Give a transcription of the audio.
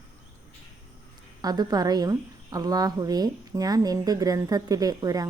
അത് പറയും: അല്ലാഹുവേ, ഞാൻ നിന്റെ ഗ്രന്ഥത്തിലെ.